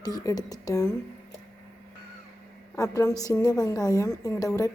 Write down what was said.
எடுத்துட்டேன். அப்புறம் சின்ன வெங்காயம் எங்களோட.